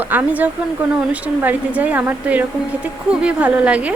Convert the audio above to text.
আমি যখন কোনো অনুষ্ঠান বাড়িতে যাই, আমার তো এরকম খেতে খুবই ভালো লাগে।